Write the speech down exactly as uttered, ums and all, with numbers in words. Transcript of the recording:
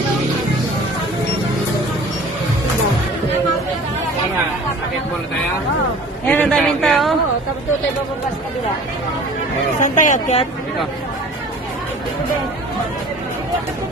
Akit muna tayo. Ayan, ang daming tao. Oo, tapos doon tayo bababa sa kabila. Saan tayo akyat? Dito.